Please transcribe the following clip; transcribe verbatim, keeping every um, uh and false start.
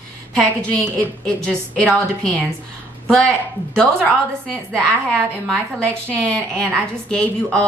Packaging, it, it just, it all depends. But those are all the scents that I have in my collection, and I just gave you all